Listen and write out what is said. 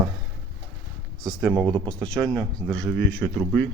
Система водопостачання з нержавіючої труби.